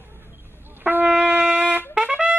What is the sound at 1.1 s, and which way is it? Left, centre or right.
Brass instrument, centre.